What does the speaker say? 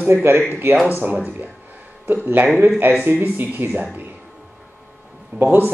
उसने करेक्ट किया, वो समझ गया। तो लैंग्वेज ऐसे भी सीखी जाती है। बहुत।